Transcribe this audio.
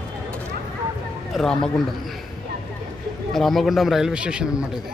Ramagundam railway station అనమాట ఇది.